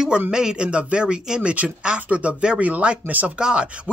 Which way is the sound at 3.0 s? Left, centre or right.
Right.